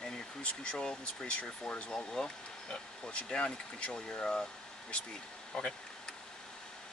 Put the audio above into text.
And your cruise control is pretty straightforward as well. Yep. Pull you down, you can control your speed. Okay.